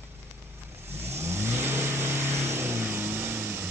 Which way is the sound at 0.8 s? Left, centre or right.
Right.